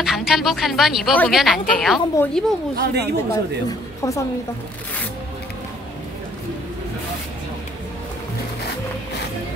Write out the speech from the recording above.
방탄복 한번 입어보면 안 돼요? 한번 입어보시면 아, 네, 입어보셔도 돼요. 감사합니다.